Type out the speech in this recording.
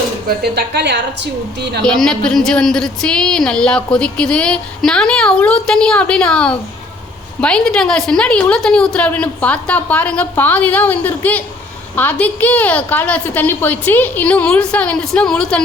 தக்காளி அரைச்சி ஊற்றி நல்லா எண்ணெய் பிரிஞ்சு வந்துருச்சு, நல்லா கொதிக்குது. நானே அவ்வளோ தண்ணியா அப்படின்னு நான் பயந்துட்டேங்க. என்னடி இவ்வளோ தண்ணி ஊற்றுற அப்படின்னு பார்த்தா பாருங்க, பாதி தான் வந்திருக்கு. அதுக்கு கால்வாசி தண்ணி போயிடுச்சு. இன்னும் முழுசாக வந்துச்சுன்னா முழு தண்ணி.